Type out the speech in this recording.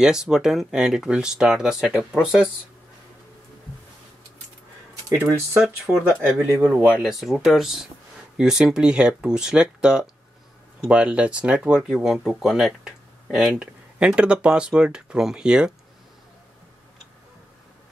Yes button and it will start the setup process. It will search for the available wireless routers. You simply have to select the wireless network you want to connect and enter the password from here.